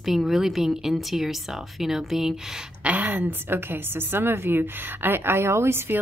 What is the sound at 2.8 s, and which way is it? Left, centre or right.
A woman's voice, right.